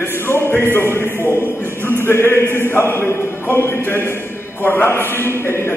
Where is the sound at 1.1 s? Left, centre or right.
Left.